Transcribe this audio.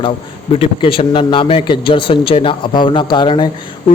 બ્યુટિફિકેશનના નામે કે જળસંચયના અભાવના કારણે.